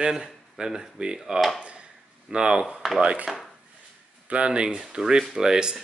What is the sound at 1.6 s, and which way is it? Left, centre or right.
Speech, right.